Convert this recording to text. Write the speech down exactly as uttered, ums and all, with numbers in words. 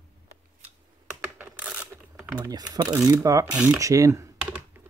And when you fit a new bar, a new chain.